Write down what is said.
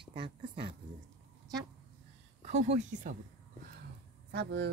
したか、サブちゃん。かわいいサブ。サブ。